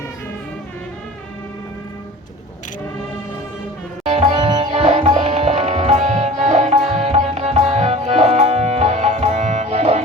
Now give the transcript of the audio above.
(no speech)